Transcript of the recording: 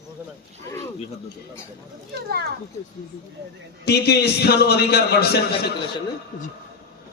তৃতীয় স্থান অধিকার করছেন।